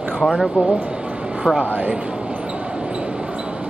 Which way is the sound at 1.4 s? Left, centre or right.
Centre.